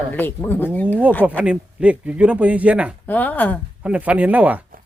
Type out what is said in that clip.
เลขมึง โอ้พอฝันเห็นเลขอยู่น้ำพญเซียนน่ะ เออ ฝันเห็นแล้วอ่ะ